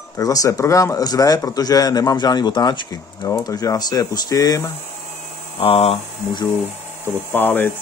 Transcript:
Tak zase program řve, protože nemám žádný otáčky, jo? Takže já si je pustím a můžu to odpálit.